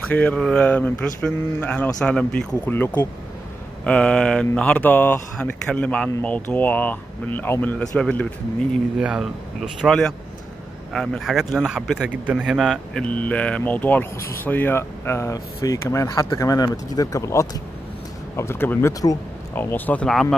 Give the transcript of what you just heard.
خير من بريسبن، أهلا وسهلا بيكم كلكم. النهارده هنتكلم عن موضوع من الأسباب اللي بتنيجي بيها لاستراليا. من الحاجات اللي أنا حبيتها جدا هنا الموضوع الخصوصية، في كمان حتى كمان لما تيجي تركب القطر أو تركب المترو أو المواصلات العامة.